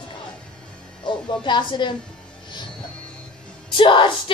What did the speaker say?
Oh, go pass it in. Touchdown!